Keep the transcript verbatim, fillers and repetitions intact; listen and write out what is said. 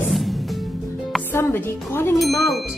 Somebody calling him out.